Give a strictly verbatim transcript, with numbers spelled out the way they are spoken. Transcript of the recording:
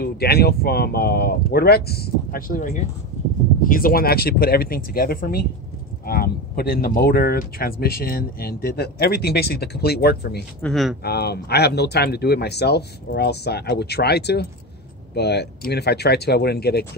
Daniel from uh, WordRex, actually right here. He's the one that actually put everything together for me. Um, put in the motor, the transmission, and did the, everything, basically the complete work for me. Mm-hmm. Um, I have no time to do it myself, or else I, I would try to. But even if I tried to, I wouldn't get a